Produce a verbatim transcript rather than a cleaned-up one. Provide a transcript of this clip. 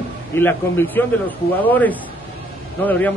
Y la convicción de los jugadores. No deberíamos.